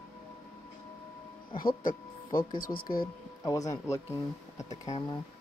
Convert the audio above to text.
I hope the focus was good. I wasn't looking at the camera.